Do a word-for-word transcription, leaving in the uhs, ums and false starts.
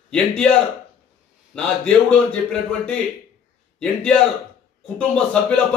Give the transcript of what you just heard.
ఎన్టీఆర్ నా దేవుడు అని చెప్పినటువంటి ఎన్టీఆర్ కుటుంబ సభ్యులపై.